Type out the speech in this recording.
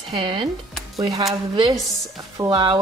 Hand. We have this flower.